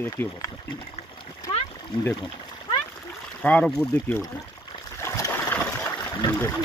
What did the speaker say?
কি অবস্থা দেখুন, কার উপর দিয়ে কি অবস্থা দেখুন।